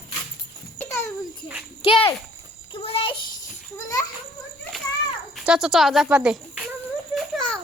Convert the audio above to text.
কে? কি বলে? কি বলে? চ চ চ, যাত বাদ দে।